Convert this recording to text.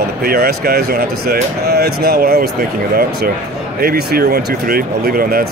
The PRS guys don't have to say, it's not what I was thinking about. So ABC or 1, 2, 3, I'll leave it on that.